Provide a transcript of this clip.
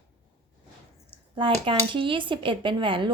รายการที่ 21 เป็นแหวน